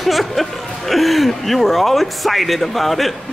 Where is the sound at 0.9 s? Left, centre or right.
Centre.